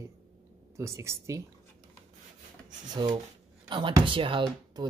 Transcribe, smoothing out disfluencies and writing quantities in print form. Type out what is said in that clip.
260. So I want to share how to